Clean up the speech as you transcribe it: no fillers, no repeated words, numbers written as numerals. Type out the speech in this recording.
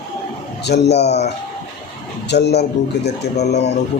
জাল্লার বউকে দেখতে পারলাম আমরা উপর।